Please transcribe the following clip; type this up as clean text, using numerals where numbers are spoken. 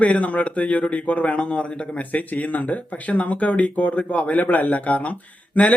പേര് നമ്മുടെ അടുത്ത് ഈ ഒരു ഡീകോഡർ വേണമെന്ന് പറഞ്ഞിട്ടൊക്കെ മെസ്സേജ് ചെയ്യുന്നുണ്ട്. പക്ഷെ നമുക്ക് ആ ഡീകോഡർ ഇപ്പോൾ അവൈലബിൾ അല്ല. കാരണം